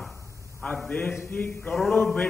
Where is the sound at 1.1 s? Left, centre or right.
Left.